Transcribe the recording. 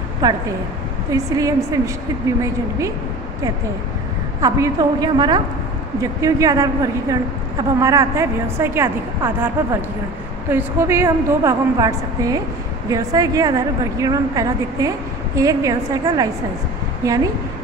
पढ़ते हैं। तो इसलिए हम इसे मिश्रित बीमा एजेंट भी कहते हैं। अब ये तो हो गया हमारा व्यक्तियों के आधार पर वर्गीकरण। अब हमारा आता है व्यवसाय के आधार पर वर्गीकरण। तो इसको भी हम दो भागों में बांट सकते हैं। व्यवसाय के आधार पर वर्गीकरण में हम पहला देखते हैं एक व्यवसाय का लाइसेंस, यानी।